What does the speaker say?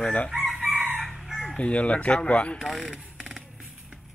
Rồi đó. Bây giờ là kết quả.